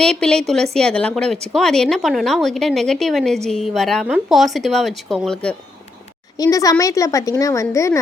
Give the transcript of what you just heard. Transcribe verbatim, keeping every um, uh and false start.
வேப்பிலை, துளசி அதெல்லாம் கூட வச்சுக்கோ. அது என்ன பண்ணுன்னா உங்ககிட்ட நெகட்டிவ் எனர்ஜி வராமல் பாசிட்டிவாக வச்சுக்கோ உங்களுக்கு. இந்த சமயத்தில் பார்த்திங்கன்னா வந்து.